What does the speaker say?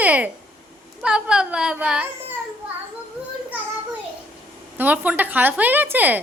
বাবা বাবা, তোমার ফোনটা খারাপ হয়ে গেছে?